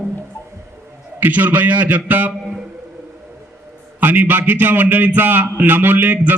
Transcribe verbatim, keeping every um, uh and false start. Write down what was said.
किशोर भैया जगताप आणि बाकीच्या मंडळींचा नामोल्लेख.